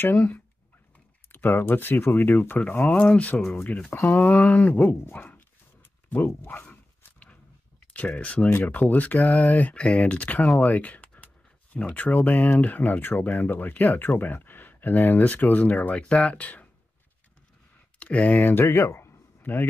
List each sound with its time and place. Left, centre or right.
0.0 s speech: left
1.3 s speech: left
6.0 s zipper: left
7.8 s speech: left
10.6 s a sound: left
11.9 s speech: left
17.9 s speech: left
18.5 s speech: left
19.4 s speech: left